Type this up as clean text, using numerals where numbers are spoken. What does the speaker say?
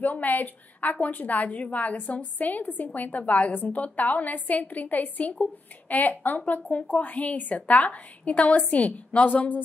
Médio. A quantidade de vagas são 150 vagas no total, né? 135 é ampla concorrência, tá? Então, assim, nós vamos